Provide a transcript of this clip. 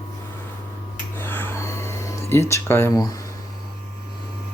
І чекаємо.